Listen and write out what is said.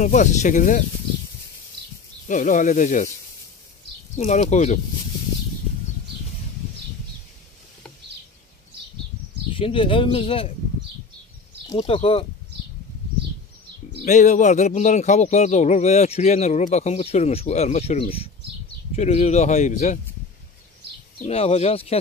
Basit şekilde böyle halledeceğiz. Bunları koyduk. Şimdi evimizde mutlaka meyve vardır. Bunların kabukları da olur veya çürüyenler olur. Bakın bu çürümüş. Bu elma çürümüş. Çürüdüğü daha iyi bize. Bunu ne yapacağız?